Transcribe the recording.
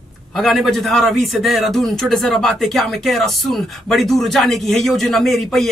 गाने बजे धारावी से देहरादून, छोटे जरा बातें क्या मैं कह रहा सुन, बड़ी दूर जाने की है योजना मेरी, पहिए।